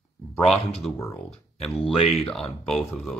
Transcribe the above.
brought into the world and laid on both of those.